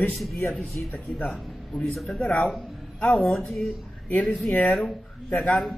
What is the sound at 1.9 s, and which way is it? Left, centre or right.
Speech, centre.